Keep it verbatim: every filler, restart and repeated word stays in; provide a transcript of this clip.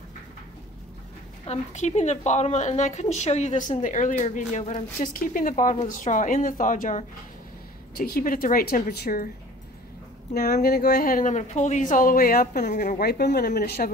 I'm keeping the bottom, and I couldn't show you this in the earlier video, but I'm just keeping the bottom of the straw in the thaw jar to keep it at the right temperature. Now I'm gonna go ahead and I'm gonna pull these all the way up, and I'm gonna wipe them, and I'm gonna shove